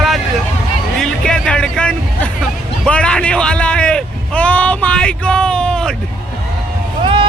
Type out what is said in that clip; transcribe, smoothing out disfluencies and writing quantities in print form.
दिल के धड़कन बढ़ाने वाला है. ओ my God.